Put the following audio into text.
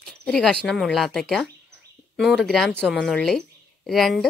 ഒരു കഷ്ണം മുള്ളാത്തയ്ക്ക, 100 ഗ്രാം ചുമന്നുള്ളി, 2